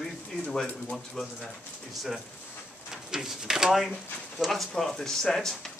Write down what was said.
Either way that we want to run the net is fine. The last part of this set.